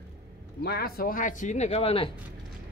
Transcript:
Mã số 29 này các bác này.